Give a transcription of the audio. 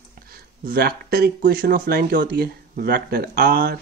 Vector equation of line क्या होती है? Vector r।